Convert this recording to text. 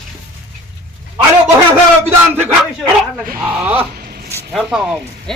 અરે બહે છે વિધાન છે. હા, હેરતા આવું.